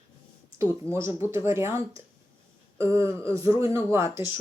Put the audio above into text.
Тут може бути варіант зруйнувати.